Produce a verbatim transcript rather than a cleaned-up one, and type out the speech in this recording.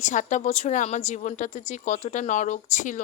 সাতটা বছরে আমার জীবনটাতে যে কতটা নরক ছিল।